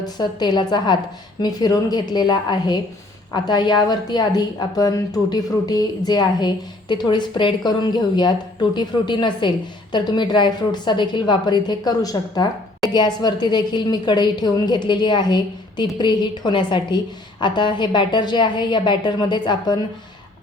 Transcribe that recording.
तेलाचा हात मी फिरवून घेतलेला आहे. आता यावरती आधी आपण टुटी फ्रुटी जे आहे ते थोडी स्प्रेड करून घेऊयात. टुटी फ्रुटी नसेल तर तुम्ही ड्रायफ्रूट्सचा देखील वापर इथे करू शकता. गॅसवरती देखील मी कढई ठेवून घेतलेली आहे ती प्रीहीट होण्यासाठी. आता हे बॅटर जे आहे या बॅटरमध्येच आपण